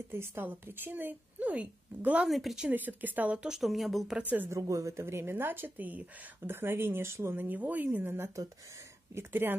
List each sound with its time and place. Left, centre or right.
0.1 s speech: right
1.4 s a woman's voice: right
2.2 s speech: centre
2.7 s speech: right
3.3 s speech: centre
4.2 s speech: right
4.5 s speech: right
6.4 s speech: right
7.3 s speech: right